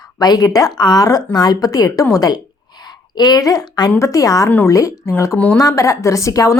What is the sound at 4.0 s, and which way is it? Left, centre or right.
A woman's voice, left.